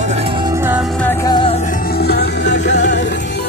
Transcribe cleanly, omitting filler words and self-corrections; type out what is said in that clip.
Nem neked, nem neked.